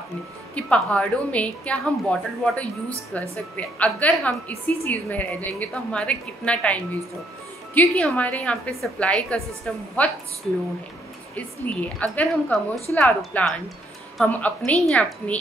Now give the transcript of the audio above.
आपने कि पहाड़ों में क्या हम bottled water use कर सकते हैं? अगर हम इसी चीज़ में रह जाएंगे तो हमारा कितना टाइम वेस्ट हो, क्योंकि हमारे यहाँ पे सप्लाई का सिस्टम बहुत स्लो है। इसलिए अगर हम commercial RO plant हम अपने ही अपने